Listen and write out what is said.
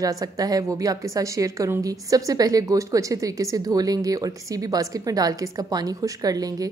जा सकता है वो भी आपके साथ शेयर करूंगी। सबसे पहले गोश्त को अच्छे तरीके से धो लेंगे और किसी भी बास्केट में डाल के इसका पानी खुश्क कर लेंगे।